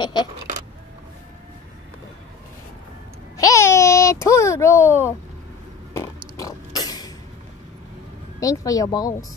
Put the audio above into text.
Hey, Turo! Thanks for your balls.